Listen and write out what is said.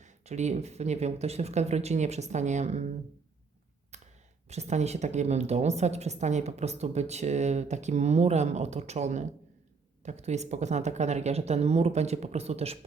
Czyli, nie wiem, ktoś na przykład w rodzinie przestanie się tak, nie wiem, dąsać, przestanie po prostu być takim murem otoczony. Tak tu jest pokazana taka energia, że ten mur będzie po prostu też